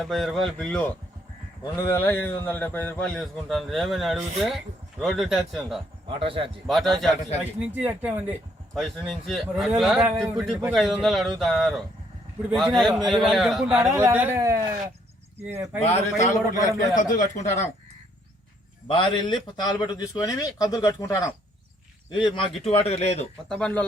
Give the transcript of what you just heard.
75 రూపాయలు బిల్లు, 2875 రూపాయలు తీసుకుంటాను. ఏమని అడిగితే రోడ్డు ట్యాక్స్ అంట, బాటా charge. First నుంచి అట్టే ఉంది. ఫస్ట్ నుంచి 2000 అట్లా టిప్పు టిప్పుకు 500 అడుగుతున్నారు. ఇప్పుడు పెంచినారు. మాకేం అది వాళ్ళు మిగలలేదు. పెంచుకుంటారా లేకపోతే లేదంటే ఈ పై కూడా భార్య తాళపట్టు కట్టుకొని పోవడం లేదా? కద్దులు కట్టుకుంటున్నాం. భార్య వెళ్ళి తాళపట్టు తీసుకొని కద్దులు కట్టుకుంటున్నాం. ఇది మా గిట్టుబాటు లేదు. కొత్త బండ్లు.